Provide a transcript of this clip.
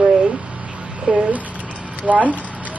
3, 2, 1.